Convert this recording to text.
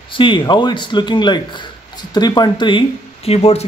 See how it's looking like. It's 3.3 keyboard.